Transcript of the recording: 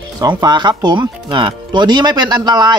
2 ฝาครับผมตัวนี้ไม่เป็นอันตราย